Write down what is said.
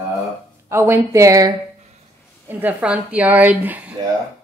I went there in the front yard. Yeah.